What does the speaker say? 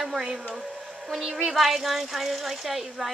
More ammo. When you rebuy a gun, kind of like that, you buy.